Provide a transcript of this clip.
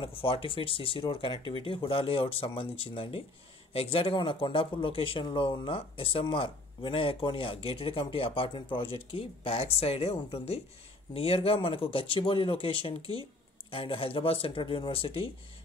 మనకు 40 feet CC road connectivity, HUDA layout సంబంధించిందండి. ఎగ్జాక్ట్గా మన కొండాపూర్ లొకేషన్లో ఉన్న SMR Vinay Econia gated community apartment ప్రాజెక్ట్కి బ్యాక్ సైడే ఉంటుంది. నియర్గా మనకు గచ్చిబౌలి లొకేషన్కి and Hyderabad central university.